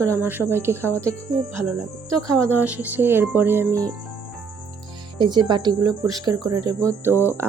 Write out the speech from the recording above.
করে আমার সবাইকে খাওয়াতে খুব ভালো লাগে। তো খাওয়া দাওয়া শেষে এরপরে আমি এই যে বাটিগুলো পরিষ্কার করে নেব। তো।